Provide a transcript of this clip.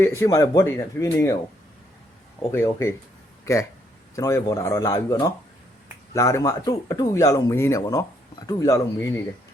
အရှိမလည်းဘွတ်တွေနဲ့ဖြည်းဖြည်းနေခဲ့အောင်။ Okay ကဲကျွန်တော်ရဲ့ border တော့လာပြီပေါ့နော်လာဒီမှာအတုအတုလာလို့မင်းနေပေါ့နော်အတုလာလို့မင်းနေတယ်။